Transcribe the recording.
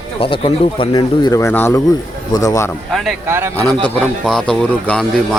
11/12/24 బుధవారం, అనంతపురం పాత ఊరు గాంధీ.